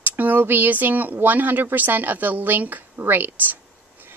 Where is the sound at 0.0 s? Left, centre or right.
Right.